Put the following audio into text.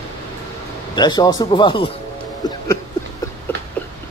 That's y'all supervisor?